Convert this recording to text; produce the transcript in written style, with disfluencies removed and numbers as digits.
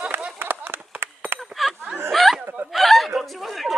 どっちまで。